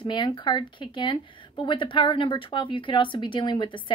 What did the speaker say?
Man card kick in. But with the power of number 12, you could also be dealing with the